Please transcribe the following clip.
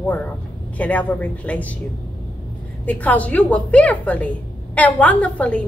World can ever replace you, because you were fearfully and wonderfully